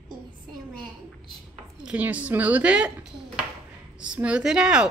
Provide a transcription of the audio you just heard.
Sandwich. Can you smooth it? Smooth it out.